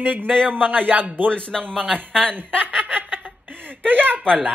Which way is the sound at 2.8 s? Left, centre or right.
Right.